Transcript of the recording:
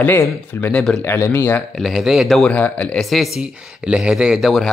في المنابر الإعلامية اللي هذايا دورها الأساسي، اللي هذايا دورها.